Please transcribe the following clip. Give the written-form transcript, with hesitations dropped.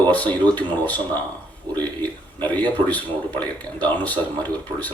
வருஷம் 23 வருஷம் நான் ஒரு நிறைய ப்ரொடியூசரோடு பழகியிருக்கேன். தானு சார் மாதிரி ஒரு ப்ரொடியூசர்.